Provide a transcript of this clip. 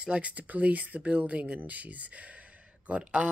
She likes to police the building, and she's got